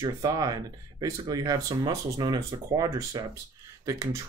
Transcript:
Your thigh, and basically you have some muscles known as the quadriceps that